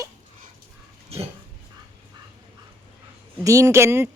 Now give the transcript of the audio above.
దీనికి.